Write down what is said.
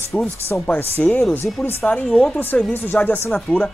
Studios, que são parceiros, e por estar em outros serviços já de assinatura.